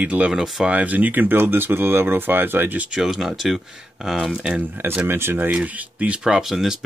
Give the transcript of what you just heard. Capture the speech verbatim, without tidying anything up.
eleven oh fives, and you can build this with eleven oh fives. I just chose not to. Um, and as I mentioned, I use these props in this